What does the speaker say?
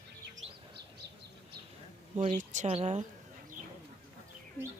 মরিচ চারা।